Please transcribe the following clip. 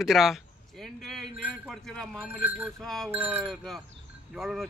ಕೊಡ್ತೀರಾ? ತಿಂಡಿ ಇನ್ನೇನು ಕೊಡ್ತೀರಾ? ಮಾಮೂಲಿ ಬೂಸ, ಜೋಳ.